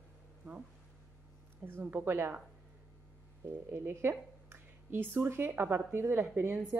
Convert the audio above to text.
¿no? Ese es un poco el eje. Y surge a partir de la experiencia.